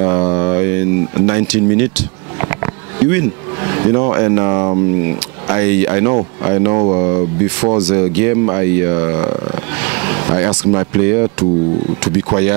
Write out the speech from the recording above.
In 19 minutes, you win. And I know before the game I asked my player to be quiet.